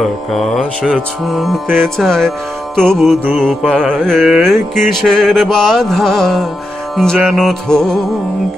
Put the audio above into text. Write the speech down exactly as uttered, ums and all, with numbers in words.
আকাশ ছুঁতে চায় তবু দুপায়ে কিসের বাধা যেন থমকে।